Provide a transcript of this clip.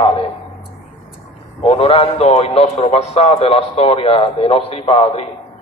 Onorando il nostro passato e la storia dei nostri padri.